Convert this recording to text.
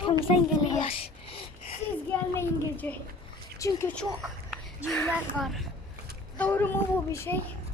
Arkamızdan geliyorlar. Siz gelmeyin gece. Çünkü çok cinler var. Doğru mu bu bir şey?